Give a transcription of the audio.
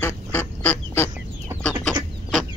(no speech)